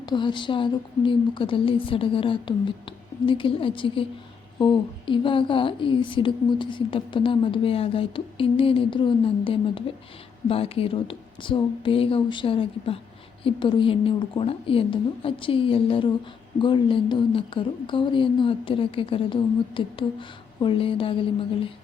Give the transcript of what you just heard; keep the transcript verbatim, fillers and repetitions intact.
ಮತ್ತು ಹರ್ಷ ರುಕ್ಮಿಣಿ ಮುಖದಲ್ಲಿ ಸಡಗರ ತುಂಬಿತ್ತು. ನಿಖಿಲ್ ಅಜ್ಜಿಗೆ, ಓ ಇವಾಗ ಈ ಸಿಡುಕ್ಮೂತಿ ಸಿದ್ದಪ್ಪನ ಮದುವೆಯಾಗಾಯ್ತು. ಇನ್ನೇನಿದ್ರೂ ನಂದೇ ಮದುವೆ ಬಾಕಿ ಇರೋದು. ಸೊ ಬೇಗ ಹುಷಾರಾಗಿ ಬಾ, ಇಬ್ಬರು ಹೆಣ್ಣು ಹುಡುಕೋಣ ಎಂದನು. ಅಜ್ಜಿ ಎಲ್ಲರೂ ಗೊಳ್ಳೆಂದು ನಕ್ಕರು. ಗೌರಿಯನ್ನು ಹತ್ತಿರಕ್ಕೆ ಕರೆದು ಮುತ್ತಿಟ್ಟು, ಒಳ್ಳೆಯದಾಗಲಿ ಮಗಳೇ.